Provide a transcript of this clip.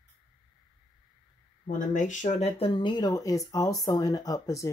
Want to make sure that the needle is also in the up position.